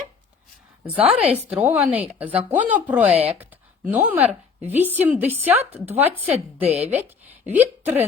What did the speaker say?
Зареєстрований законопроект номер 8029 від